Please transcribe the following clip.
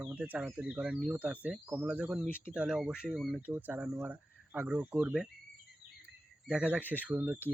মধ্যে চারা তৈরি করার নিয়ত আছে। কমলা যখন মিষ্টি তাহলে অবশ্যই অন্য কেউ চারা নেওয়ার আগ্রহ করবে। দেখা যাক শেষ পর্যন্ত কী।